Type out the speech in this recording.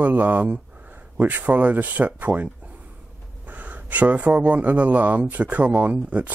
Alarm which follow the setpoint. So if I want an alarm to come on at